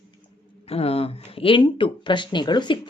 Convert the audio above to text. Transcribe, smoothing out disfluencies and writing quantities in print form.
8 ಪ್ರಶ್ನೆಗಳು ಸಿಗ್ತವೆ.